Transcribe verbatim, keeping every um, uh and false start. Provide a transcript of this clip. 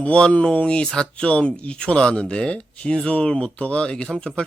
무한롱이 사 점 이 초 나왔는데 진솔 모터가 여기 삼 점 팔.